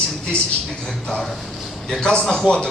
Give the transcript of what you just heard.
Тисячних гектара, яка знаходилася.